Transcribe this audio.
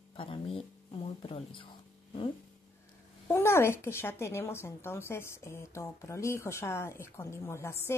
Para mí muy prolijo. Una vez que ya tenemos entonces todo prolijo, ya escondimos la C.